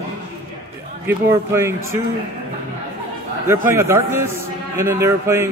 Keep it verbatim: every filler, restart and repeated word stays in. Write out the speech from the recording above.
People were playing two. They're playing a Darkness, and then they were playing.